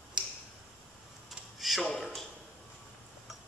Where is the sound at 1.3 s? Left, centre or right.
Centre.